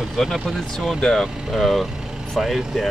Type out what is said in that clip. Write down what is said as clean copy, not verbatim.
Sonderposition, der Pfeil, der